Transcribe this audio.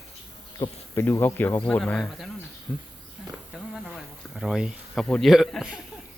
ก็ไปดูเขาเกี่ยวข้าวโพดมา แต่นู่นนะแต่นู่นมันอร่อย อร่อยข้าวโพดเยอะ